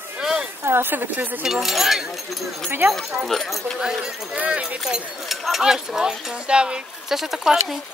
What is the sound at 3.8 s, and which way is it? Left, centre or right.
Speech, centre.